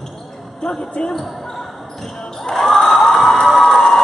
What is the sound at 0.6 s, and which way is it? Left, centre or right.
Basketball bounce, left.